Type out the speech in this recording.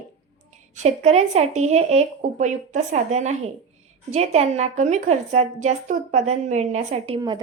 शेतकऱ्यांसाठी हे एक उपयुक्त साधन आहे, जे त्यांना कमी खर्चात जास्त उत्पादन मिळण्यासाठी मदत.